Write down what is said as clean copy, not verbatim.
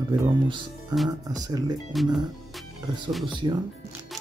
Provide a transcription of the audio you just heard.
A ver, vamos a hacerle una resolución.